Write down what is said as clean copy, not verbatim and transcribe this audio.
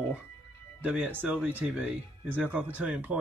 WXLV TV is Cockatoo.